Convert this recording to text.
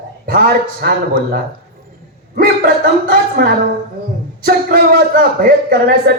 फार छान बोलला. मी प्रथमताच म्हणालो, चक्रव्यूहाचा भेद करण्यासाठी.